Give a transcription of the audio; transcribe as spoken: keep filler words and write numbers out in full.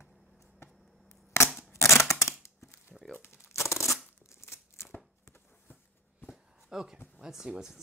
There we go. Okay, let's see what's